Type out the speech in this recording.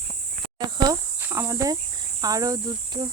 দেখো আমাদের আরও দুটো।